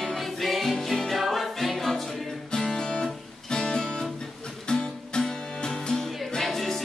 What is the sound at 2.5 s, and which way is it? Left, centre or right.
Music, centre.